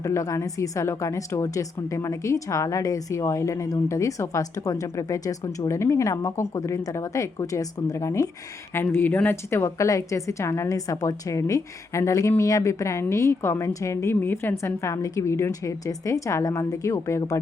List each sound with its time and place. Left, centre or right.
0.0 s a woman's voice: left
8.7 s a woman's voice: left
10.8 s a woman's voice: left
14.2 s speech: left
14.5 s a woman's voice: left